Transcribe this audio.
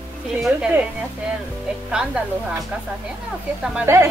Sí, porque viene a hacer escándalos a casa ajena o fiesta mala. Pero